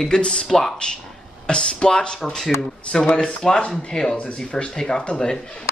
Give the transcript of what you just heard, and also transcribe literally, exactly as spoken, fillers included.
A good splotch. A splotch or two. So what a splotch entails is you first take off the lid.